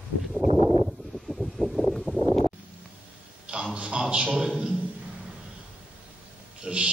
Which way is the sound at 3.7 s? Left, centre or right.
Centre.